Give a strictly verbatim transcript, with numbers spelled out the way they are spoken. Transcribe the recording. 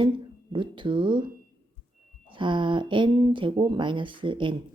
루트 사엔 제곱 마이너스 n.